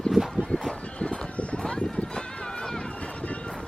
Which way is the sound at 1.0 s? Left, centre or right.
Left.